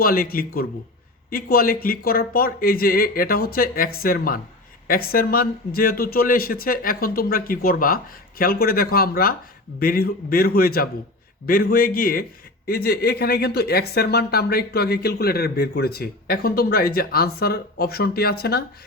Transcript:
ইকুয়ালে click করব। ইকুয়ালে click করার পর এই যে এটা হচ্ছে এক্স এর মান। এক্স এর মান যেহেতু চলে এসেছে, এখন তোমরা কি করবা খেয়াল করে দেখো, আমরা বের হয়ে যাব। বের হয়ে গিয়ে এই যে এখানে কিন্তু এক্স এর মানটা আমরা একটু আগে ক্যালকুলেটরে বের করেছি। এখন তোমরা এই যে আনসার অপশনটি আছে না,